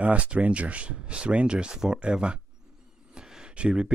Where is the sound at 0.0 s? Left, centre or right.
Right.